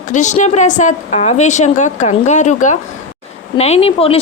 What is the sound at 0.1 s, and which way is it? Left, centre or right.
A woman's voice, left.